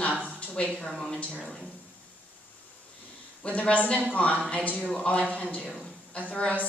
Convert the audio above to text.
Enough to wake her momentarily. With the resident gone, I do all I can do, a thorough